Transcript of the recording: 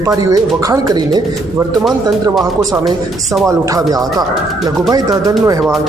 વેપારીઓએ વખાણ કરીને વર્તમાન તંત્રવાહકો સામે સવાલ ઉઠાવ્યા હતા. લઘુભાઈ દાદલનો અહેવાલ.